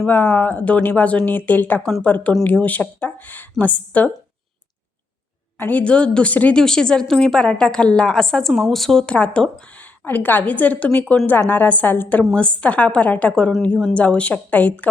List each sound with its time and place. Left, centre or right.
0.1 s a woman's voice: left
5.5 s a woman's voice: left